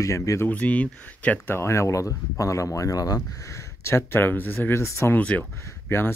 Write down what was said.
Yurgan. Bu yerda uzun katta ayna bo'ladi, panorama aynalardan. Chap tarafimizda esa bu yerda санузел. Bu yana.